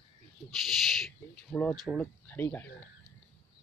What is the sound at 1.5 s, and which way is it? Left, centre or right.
Speech, centre.